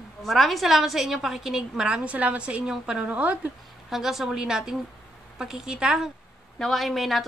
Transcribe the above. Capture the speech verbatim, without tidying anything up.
Maraming salamat sa inyong pakikinig. Maraming salamat sa inyong panonood. Hanggang sa muli nating pagkikita. Nawa ay may natutunan.